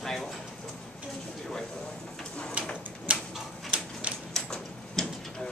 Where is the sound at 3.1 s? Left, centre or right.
Right.